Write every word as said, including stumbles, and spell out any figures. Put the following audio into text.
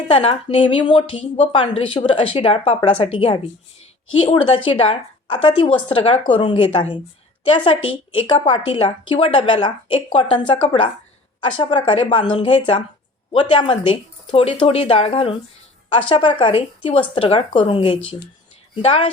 घेताना नेहमी मोठी व पांढरी शुभ्र अशी डाळ पापडासाठी घ्यावी. ही उडदाची डाळ आता ती वस्त्रगाळ करून घेत आहे. त्यासाठी एका पाटीला किंवा डब्याला एक कॉटनचा कपडा अशा प्रकारे बांधून घ्यायचा व त्यामध्ये थोडी थोडी डाळ घालून अशा प्रकारे ती वस्त्रगाळ करून घ्यायची. डाळ.